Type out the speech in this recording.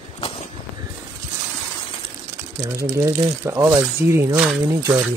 نماشون گرده و آب از زیر اینا ببینید جاریه.